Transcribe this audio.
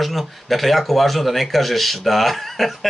Dakle, jako važno da ne kažeš da.